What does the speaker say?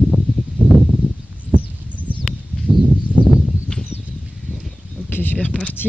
Ok, je vais repartir.